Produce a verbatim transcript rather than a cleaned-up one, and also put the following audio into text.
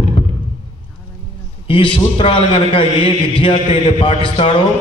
ఈ సూత్రాలు కనుక ఏ విద్యార్థి అయితే పాటిస్తాడో.